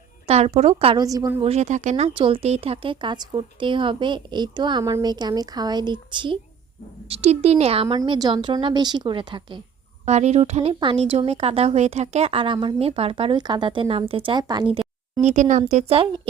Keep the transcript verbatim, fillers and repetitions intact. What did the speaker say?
তারপরেও কারো জীবন বসে থাকে না, চলতেই থাকে, কাজ করতেই হবে। এই তো আমার মেয়েকে আমি খাওয়াই দিচ্ছি। বৃষ্টির দিনে আমার মেয়ে যন্ত্রণা বেশি করে থাকে। বাড়ির উঠানে পানি জমে কাদা হয়ে থাকে, আর আমার মেয়ে বারবার ওই কাদাতে নামতে চায়, পানিতে নিতে নামতে চায়।